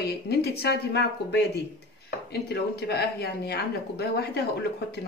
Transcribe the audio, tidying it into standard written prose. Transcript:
ان انت تساعدي مع الكوباية دي. انت لو انت بقى يعني عامله كوباية واحدة هقول لك حطي.